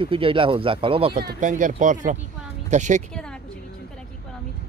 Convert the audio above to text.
Ugye, hogy lehozzák a lovakat a tengerpartra. Tessék? Kérdezem meg, hogy segítsünk nekik valamit.